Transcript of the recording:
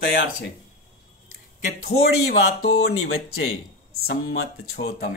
તૈયાર છે કે થોડી વાતોની વચ્ચે સંમત છો તમે.